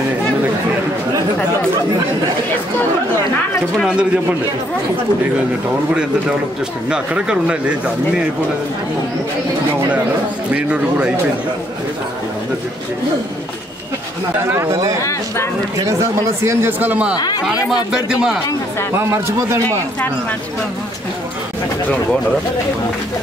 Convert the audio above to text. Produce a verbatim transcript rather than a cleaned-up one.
చెప్పండి, అందరికి చెప్పండి. మీకు టౌన్ కూడా ఎంత డెవలప్ చేస్తాం. ఇంకా అక్కడక్కడ ఉన్నాయి, లేదు అన్నీ అయిపోలేదని చెప్పండి. ఇంకా ఉన్నాయి, మెయిన్ రోడ్డు కూడా అయిపోయింది. అందరు చెప్పి జగన్ సార్ మళ్ళీ సీఎం చేసుకోవాలమ్మా. సారే మా అభ్యర్థి మా మా మర్చిపోతాడు మా. బాగున్నారా?